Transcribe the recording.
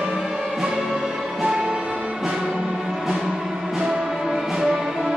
(no speech)